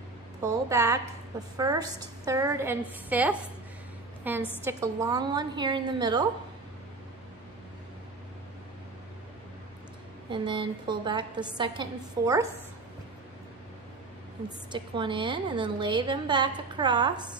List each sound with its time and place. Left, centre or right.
0.4 s a woman's voice: centre
10.3 s a woman's voice: centre
14.7 s a woman's voice: centre